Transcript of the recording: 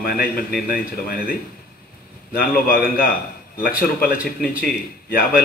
Management నిర్ణయించడం అనేది. దానిలో భాగంగా 1,00,000 రూపాయల చిట్ నుంచి 50